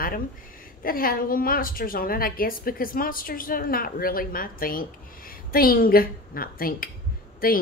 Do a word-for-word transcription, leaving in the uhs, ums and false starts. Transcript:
Item that had little monsters on it, I guess because monsters are not really my thing. Thing, not think, thing.